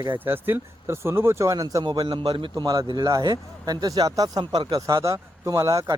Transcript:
घ्यायचे असतील तर सोनूभाऊ चव्हाण यांचा मोबाईल नंबर मी तुम्हाला दिलेला आहे. त्यांच्याशी आताच संपर्क साधा. तुम्हाला.